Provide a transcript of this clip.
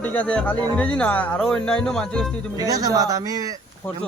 ঠিক আছে, খালি ইংরেজি না, আরো অন্যান্য মানুষের কাছ থেকে তুমি ঠিক আছে মাত, আমি করছো।